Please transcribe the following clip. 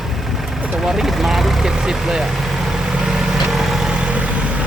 แต่ว่ารีดมาทุก70เลยอ่ะ